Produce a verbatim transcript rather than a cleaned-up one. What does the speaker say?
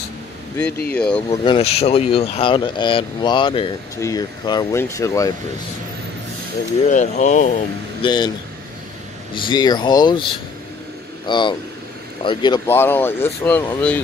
Video, we're going to show you how to add water to your car windshield wipers. If you're at home, then you get your hose, um, or get a bottle like this one. I'm gonna use